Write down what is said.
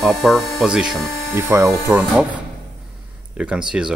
Upper position. If I'll turn off, you can see the